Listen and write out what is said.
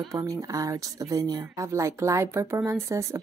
Performing Arts venue. Have like live performances of